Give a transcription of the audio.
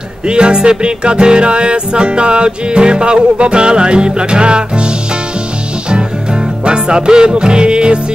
Ia ser brincadeira essa tal de embaúba pra lá e pra cá. Vai saber no que isso.